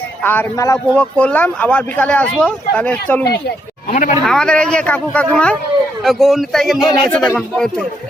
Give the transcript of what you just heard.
আর মেলা উপভোগ করলাম, আবার বিকালে আসবো। তাহলে চলুন। আমাদের এই যে কাকু কাকিমা গৌরনিতাইকে নিয়ে নিয়েছে দেখুন। ওইতে।